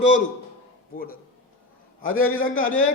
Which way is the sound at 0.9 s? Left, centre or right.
Centre.